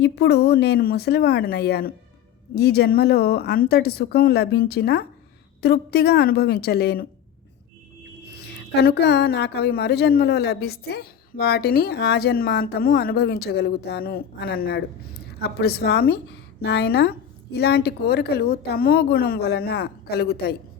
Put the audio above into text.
ఇప్పుడు నేను ముసలివాడనయ్యాను. ఈ జన్మలో అంతటి సుఖం లభించినా తృప్తిగా అనుభవించలేను. కనుక నాకు అవి మరుజన్మలో లభిస్తే వాటిని ఆ జన్మాంతము అనుభవించగలుగుతాను అని అన్నాడు. అప్పుడు స్వామి, నాయన, ఇలాంటి కోరికలు తమో గుణం వలన కలుగుతాయి.